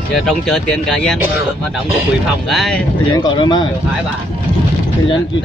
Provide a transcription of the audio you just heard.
Giờ trong chờ tiền cả gian mà đóng của quỹ phòng cái. Cái có rồi mà. Hai bà. Cái.